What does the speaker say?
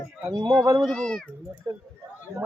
आणि मोबाईलमध्ये बघून.